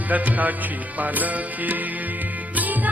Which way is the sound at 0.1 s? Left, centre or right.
Right.